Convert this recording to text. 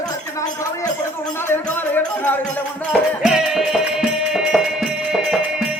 నాకు కొడుకు ఉండాలి, వెనక ఉండాలి, ఉండాలి.